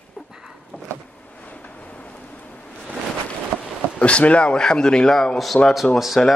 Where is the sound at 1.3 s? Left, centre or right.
Left.